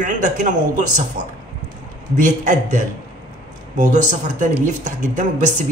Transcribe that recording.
عندك هنا موضوع سفر بيتأدل، موضوع سفر تاني بيفتح قدامك بس.